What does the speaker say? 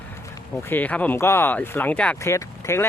โอเคครับผมก็หลังจาก test take แรก